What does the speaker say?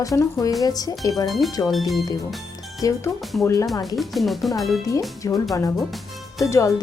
কষানো হয়ে গেছে, এবার আমি জল দিয়ে দেব। যেহেতু বললাম আগেই যে নতুন আলু দিয়ে ঝোল বানাবো, তো জল।